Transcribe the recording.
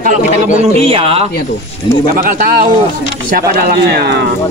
Kalau kita ngebunuh dia, nggak bakal tahu siapa dalangnya.